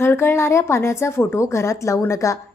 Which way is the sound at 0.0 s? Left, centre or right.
Left.